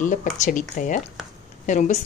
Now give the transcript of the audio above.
பச்சடி தயார். ரொம்ப.